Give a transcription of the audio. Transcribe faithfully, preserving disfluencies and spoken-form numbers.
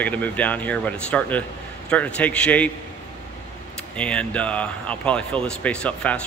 I gotta move down here, but it's starting to starting to take shape, and uh, I'll probably fill this space up faster.